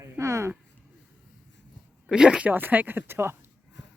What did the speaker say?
กูอยากจอดใส่ก็จอด